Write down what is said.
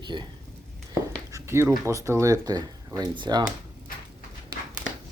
Шкіру постелити, винця.